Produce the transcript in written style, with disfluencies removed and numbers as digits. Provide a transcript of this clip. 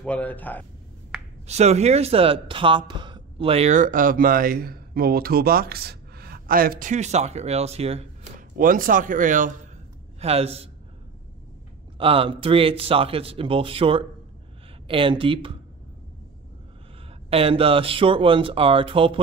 One at a time. So here's the top layer of my mobile toolbox. I have two socket rails here. One socket rail has 3/8 sockets in both short and deep. And the short ones are 12.